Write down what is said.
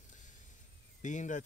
Being that